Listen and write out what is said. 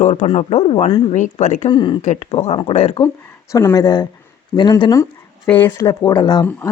Store பண்ணோம் அப்படின்னா ஒரு 1 வீக் வரைக்கும் கெட்டு போகாமல் கூட இருக்கும். ஸோ நம்ம இதை தினம் தினம் ஃபேஸில் போடலாம்.